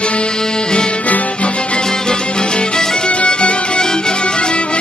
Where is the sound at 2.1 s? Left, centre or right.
Left.